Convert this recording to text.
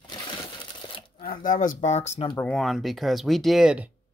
That was box number one because we did.